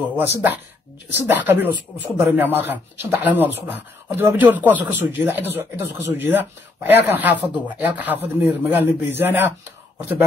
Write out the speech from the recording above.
Waa saddex qabiil oo isku daray miya, ma aqaan, shanta calaamad waa la isku dhahaa. Horta Baabajey horta kuwaasoo kasoo jeeda, ciddaasoo kasoo jeeda. Waxyaalkan xaafadda waa ciyaalka xaafadda, nin reer magaal, nin bayzaani ah horta.